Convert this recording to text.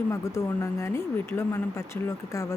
మగ్గుతూ ఉండగానే వీటిలో మనం పచ్చళ్ళలోకి కావాల్సిన.